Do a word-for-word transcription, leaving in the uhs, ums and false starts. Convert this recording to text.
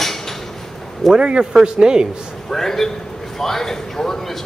What are your first names? Brandon is mine and Jordan is